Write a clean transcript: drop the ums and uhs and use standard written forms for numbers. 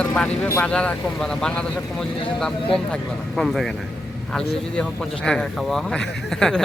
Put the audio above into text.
বাড়িবে, বাজার আর কমবে না। বাংলাদেশের কোনো জিনিসের দাম কম থাকবে না। কম থাকে না। আলু যদি এখন 50 টাকা খাওয়া হয়।